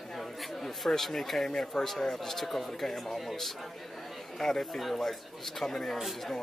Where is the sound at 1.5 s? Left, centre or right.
Left.